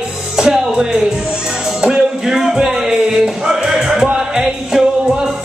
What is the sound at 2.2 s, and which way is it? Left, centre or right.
Music, centre.